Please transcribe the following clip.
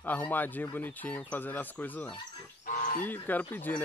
Arrumadinho, bonitinho, fazendo as coisas não. E quero pedir, né?